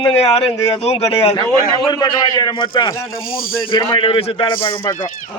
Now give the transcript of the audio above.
யாரும் இங்க எதுவும் கிடையாது. நம்ம ஊர் பக்கம் வாத்தியார மொத்தம். நம்ம ஊர் சைடு. திருமயிலூர் சித்தாலப்பாக்கம் பக்கம்.